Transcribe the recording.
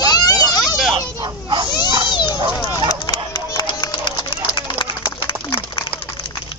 Pull the seatbelt.